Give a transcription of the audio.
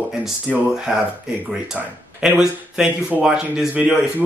and still have a great time. Anyways, thank you for watching this video. If you